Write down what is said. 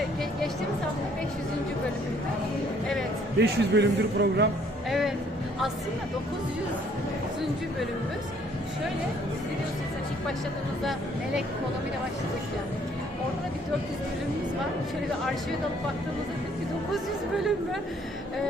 Geçtiğimiz hafta 500. bölümüydü. Evet. 500 bölümdür program. Evet. Aslında 900. bölümümüz. Şöyle, siz biliyorsunuz hani ilk başladığımızda Melek programıyla başladık ya. Orada da bir 400 bölümümüz var. Şöyle bir arşive dalıp baktığımızda dedik ki 900 bölüm mü?